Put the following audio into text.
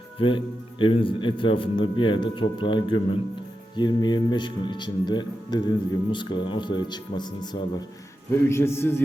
Ve evinizin etrafında bir yerde toprağa gömün. 20-25 gün içinde dediğiniz gibi muskaların ortaya çıkmasını sağlar. Ve ücretsiz.